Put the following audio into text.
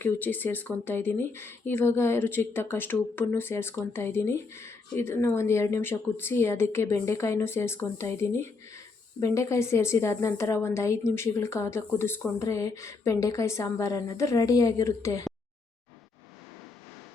ಕಿವುಚಿ ಸೇರಿಸ್ಕೊತಾ ಇದ್ದೀನಿ. ಇವಾಗ ರುಚಿಗೆ ತಕ್ಕಷ್ಟು ಉಪ್ಪನ್ನು ಸೇರಿಸ್ಕೊತಾ ಇದ್ದೀನಿ. ಇದನ್ನು ಒಂದು 2 ನಿಮಿಷ ಕುದಿಸಿ ಅದಕ್ಕೆ ಬೆಂಡೆಕಾಯಿನೂ ಸೇರಿಸ್ಕೊತಾ ಇದ್ದೀನಿ. ಬೆಂಡೆಕಾಯಿ ಸೇರಿಸಿದಾದ ನಂತರ ಒಂದು 5 ನಿಮಿಷಗಳ ಕಾಲ ಕುದಿಸ್ಕೊಂಡ್ರೆ ಬೆಂಡೆಕಾಯಿ ಸಾಂಬಾರು ಅನ್ನೋದು ರೆಡಿಯಾಗಿರುತ್ತೆ.